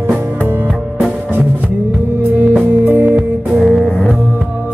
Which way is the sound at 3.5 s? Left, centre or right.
Centre.